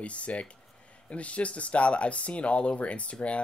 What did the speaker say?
Sick. And it's just a style that I've seen all over Instagram.